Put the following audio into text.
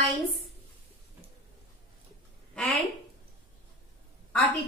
Science and